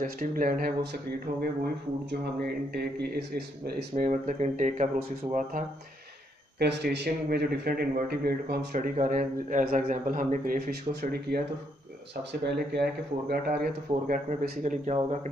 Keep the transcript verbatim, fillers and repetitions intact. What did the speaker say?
Digestive gland है वो secrete होंगे, वही फूड जो हमने इनटेक की इस इस इसमें मतलब इनटेक का प्रोसेस हुआ था। क्रस्टेशियन में जो डिफरेंट इन्वर्टिब्रेट को हम स्टडी कर रहे हैं, एज एग्जांपल हमने क्रे फिश को स्टडी किया, तो सबसे पहले क्या है कि फोरगट आ रही है, तो फोरगट में बेसिकली क्या होगा कि।